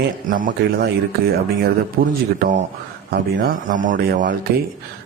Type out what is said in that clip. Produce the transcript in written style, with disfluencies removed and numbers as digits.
நம்ம கையில் தான் இருக்குது அப்படிங்கிறத புரிஞ்சுக்கிட்டோம் அப்படின்னா நம்மளுடைய வாழ்க்கை.